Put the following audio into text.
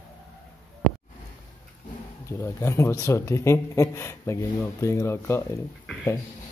Juragan Bos Rodi lagi ngopi ngerokok ini.